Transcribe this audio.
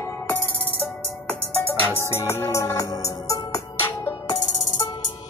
Assim.